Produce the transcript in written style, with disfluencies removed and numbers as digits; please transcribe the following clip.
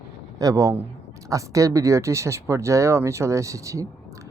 এবং আজকের ভিডিওটি শেষ পর্যায়েও আমি চলে এসেছি।